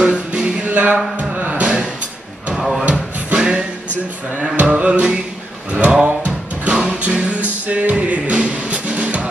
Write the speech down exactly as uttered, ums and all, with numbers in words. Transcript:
Earthly life, our friends and family will all come to say.